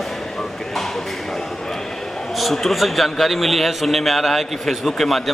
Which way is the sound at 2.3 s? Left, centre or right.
Centre.